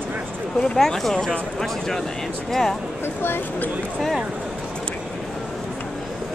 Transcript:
Put a back row. Why don't you draw the answer? Yeah. Quick play? Yeah.